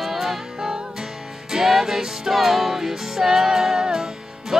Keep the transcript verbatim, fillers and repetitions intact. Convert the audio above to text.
Yeah, they stole your cell.